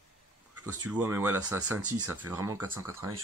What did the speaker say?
Je sais pas si tu le vois, mais voilà, ça scintille, ça fait vraiment 480.